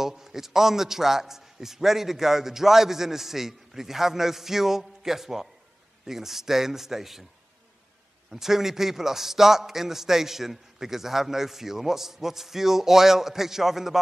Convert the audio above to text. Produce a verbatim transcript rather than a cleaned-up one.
It's on the tracks. It's ready to go. The driver's in his seat. But if you have no fuel, guess what? You're gonna stay in the station. And too many people are stuck in the station because they have no fuel. And what's, what's fuel, oil, a picture of in the Bible?